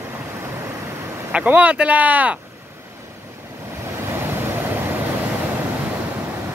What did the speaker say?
¡Acomódatela!